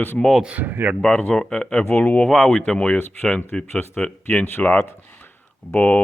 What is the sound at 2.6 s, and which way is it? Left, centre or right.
Speech, centre.